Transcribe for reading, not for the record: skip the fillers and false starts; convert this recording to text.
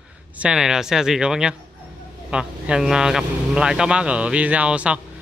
Xe này là xe gì các bác nhé. Hẹn gặp lại các bác ở video sau.